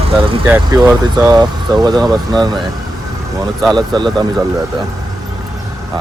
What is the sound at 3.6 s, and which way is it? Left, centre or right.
Speech, centre.